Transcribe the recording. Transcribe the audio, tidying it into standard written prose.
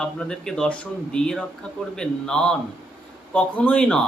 আপনাদেরকে দর্শন দিয়ে রক্ষা করবেন? নন, কখনোই নন।